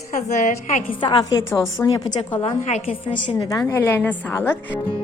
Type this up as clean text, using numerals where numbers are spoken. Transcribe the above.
Hazır. Herkese afiyet olsun. Yapacak olan herkesin şimdiden ellerine sağlık.